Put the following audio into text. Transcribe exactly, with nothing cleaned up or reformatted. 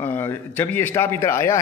जब ये स्टाफ इधर आया।